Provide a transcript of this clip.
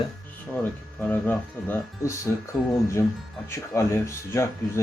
Sonraki paragrafta da ısı, kıvılcım, açık alev, sıcak yüzey.